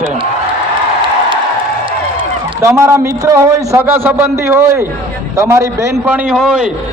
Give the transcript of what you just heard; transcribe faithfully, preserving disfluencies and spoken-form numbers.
તમારા મિત્ર હોય, સગા સંબંધી હોય, તમારી બેનપણી હોય.